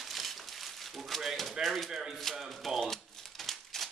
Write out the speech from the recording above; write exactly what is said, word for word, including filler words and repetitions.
Will create a very, very firm bond.